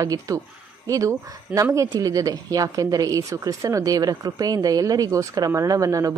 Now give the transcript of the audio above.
ಇದು ನಮಗೆ ತಿಳಿದಿದೆ, ಯಾಕೆಂದರೆ ಯೇಸು ಕ್ರಿಸ್ತನು ದೇವರ ಕೃಪೆಯಿಂದ ಎಲ್ಲರಿಗೋಸ್ಕರ ಮರಣವನ್ನು.